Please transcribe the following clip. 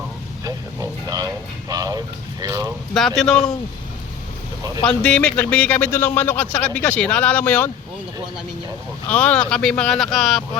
Dati nung pandemic, nagbigay kami doon ng manok at saka bigas eh. Naalala mo yon? Oo, nakuha namin yun. Oo, kami mga naka